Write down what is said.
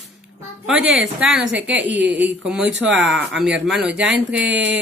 Oye, está, no sé qué, y como he dicho a mi hermano, ya entre.